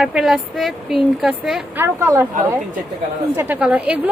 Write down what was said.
Purple আছে, pink আছে, আরো কালার হয়, তিন চারটা কালার। তিন চারটা কালার। এগুলো।